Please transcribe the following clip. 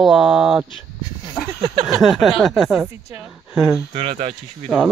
Koláč. Dal by si si čo? To natáčíš video?